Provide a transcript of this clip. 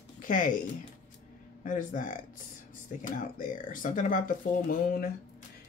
Okay. What is that sticking out there? Something about the full moon.